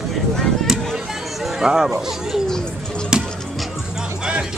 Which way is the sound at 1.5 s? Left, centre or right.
Centre.